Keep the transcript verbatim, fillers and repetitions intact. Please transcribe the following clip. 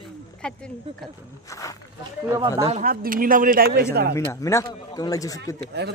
খাতুন। খাতুন। তুই আমার ডান হাত মিনা বলে ডাকবে এসে দাঁড়া। মিনা, মিনা কেমন লাগছে শুট করতে?